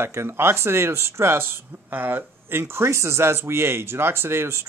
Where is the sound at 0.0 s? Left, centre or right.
Right.